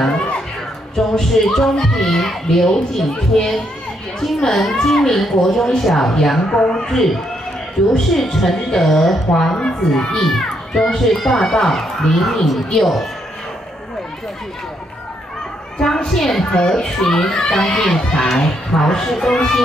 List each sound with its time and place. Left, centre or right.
0.9 s a woman's voice: centre
6.4 s a woman's voice: centre
15.8 s speech: centre